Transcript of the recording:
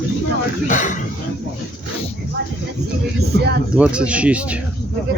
26.